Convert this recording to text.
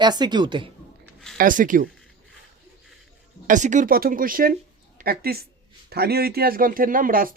এসএকিউতে। এসএকিউর প্রথম কোশ্চেন, একটি স্থানীয় ইতিহাস গ্রন্থের নাম।